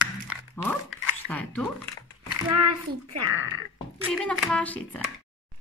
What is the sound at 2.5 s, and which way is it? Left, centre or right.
Speech, right.